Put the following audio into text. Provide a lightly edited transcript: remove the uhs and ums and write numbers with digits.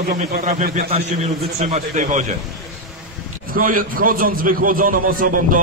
I potrafią 15 minut wytrzymać w tej wodzie. Wchodząc wychłodzoną osobą do